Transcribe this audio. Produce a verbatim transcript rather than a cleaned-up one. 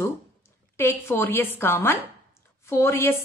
Take four s common. four s.